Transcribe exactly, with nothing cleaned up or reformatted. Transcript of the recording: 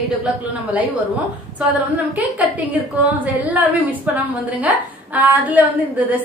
Eight ஓ கிளாக்ல நம்ம live வருவோம். ஸோ அதில் வந்து நம்ம கேக் கட்டிங் இருக்கும். ஸோ எல்லாருமே மிஸ் பண்ணாமல் வந்துருங்க. அதில் வந்து இந்த ட்ரெஸ்.